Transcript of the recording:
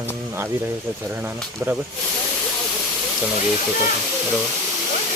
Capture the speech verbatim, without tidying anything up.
આવી રહ્યો છે ઝરણાનો, બરાબર? તમે જોઈ શકો છો, બરાબર.